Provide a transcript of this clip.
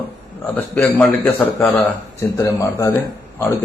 ಆದಷ್ಟು ಬೇಗ ಮಾಡಲಿಕ್ಕೆ ಸರ್ಕಾರ ಚಿಂತನೆ ಮಾಡ್ತಾ ಇದೆ. ಮಾಡೋಕ್ಕೆ.